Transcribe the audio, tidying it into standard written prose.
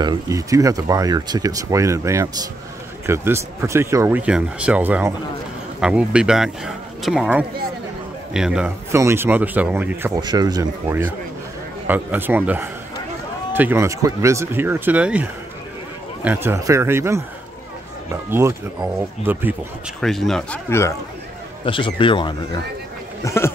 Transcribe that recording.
So you do have to buy your tickets way in advance because this particular weekend sells out. I will be back tomorrow and filming some other stuff. I want to get a couple of shows in for you. I just wanted to take you on this quick visit here today at Fairhaven. But look at all the people. It's crazy nuts. Look at that. That's just a beer line right there.